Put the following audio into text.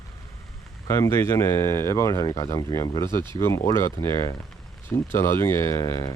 감염되기 전에 예방을 하는 게 가장 중요합니다. 그래서 지금 올해 같은 해 진짜 나중에.